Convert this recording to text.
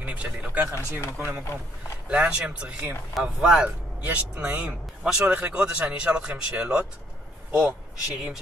שלי, לוקח אנשים ממקום למקום, לאן שהם צריכים, אבל יש תנאים. מה שהולך לקרות זה שאני אשאל אתכם שאלות, או שירים.